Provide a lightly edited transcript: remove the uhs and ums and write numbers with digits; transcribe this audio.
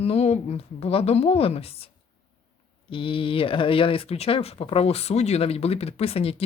Ну, була домовленість. І я не исключаю, що по правосуддю навіть були підписані якісь.